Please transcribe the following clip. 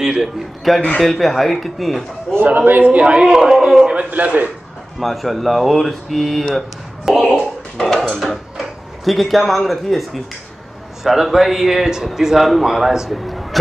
जी देखिए। क्या डिटेल पे, हाइट कितनी है? शादाब भाई इसकी हाइट 97 प्लस है माशाअल्लाह। और इसकी माशाअल्लाह ठीक है, क्या मांग रखी है इसकी? शादाब भाई ये 36,000 में मांग रहा है इसके।